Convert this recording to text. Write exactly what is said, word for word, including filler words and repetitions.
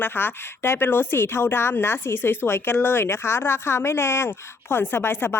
นะคะ ได้เป็นรถสีเทาดำนะ สีสวยๆกันเลยนะคะ ราคาไม่แรง ผ่อนสบายๆ